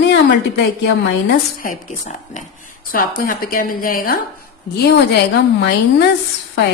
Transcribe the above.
यहाँ मल्टीप्लाई किया -5 के साथ में। सो आपको यहाँ पे क्या मिल जाएगा, ये हो जाएगा -5।